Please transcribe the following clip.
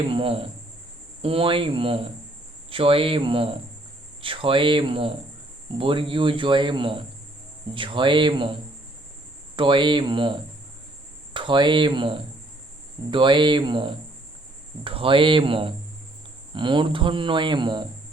ম, উঁয় ম, চয়ে ম, ছয়ে ম, বর্গীয় জয়ে ম, ঝয়ে ম, টয়ে ম, ঠয়ে ম, ডয়ে ম, ঢয়ে ম, মূর্ধন্যয়ে ম।